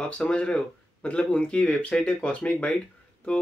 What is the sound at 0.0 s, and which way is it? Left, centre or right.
Speech, centre.